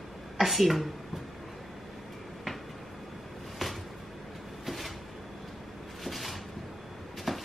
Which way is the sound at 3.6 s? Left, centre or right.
Centre.